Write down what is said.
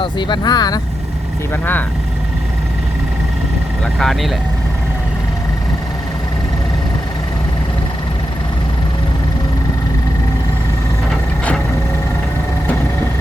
4,500นะ 4,500ราคานี้แหละ